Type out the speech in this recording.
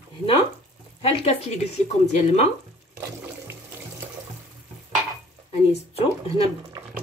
هنا ها الكاس اللي قلت لكم ديال الماء راني زدتو هنا.